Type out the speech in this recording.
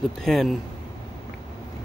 The pin.